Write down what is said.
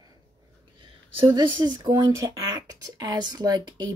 So this is going to act as like a